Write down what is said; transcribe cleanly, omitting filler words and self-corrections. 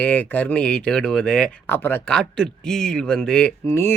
கருணையை தேடுவது, அப்புறம் காட்டு தீயில் வந்து நீர்.